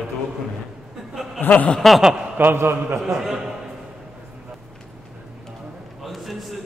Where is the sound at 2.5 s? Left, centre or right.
Right.